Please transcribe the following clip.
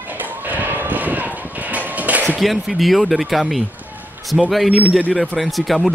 Sekian video dari kami. Semoga ini menjadi referensi kamu.